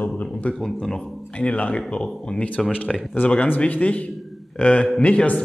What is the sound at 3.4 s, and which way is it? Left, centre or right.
Speech, left.